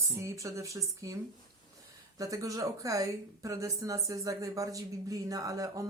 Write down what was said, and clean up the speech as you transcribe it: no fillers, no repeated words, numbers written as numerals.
Przede wszystkim. Dlatego, że okej, predestynacja jest jak najbardziej biblijna, ale ona